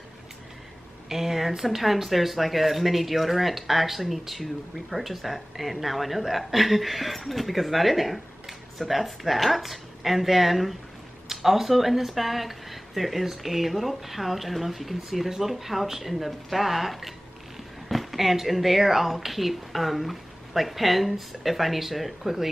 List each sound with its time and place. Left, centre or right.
1.0 s speech: centre